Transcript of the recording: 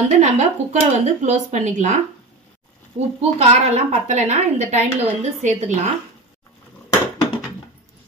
வந்து நம்ம குக்கரை வந்து க்ளோஸ் பண்ணிக்கலாம். உப்பு காரம்லாம் பத்தலைன்னா இந்த டைமில் வந்து சேர்த்துக்கலாம்.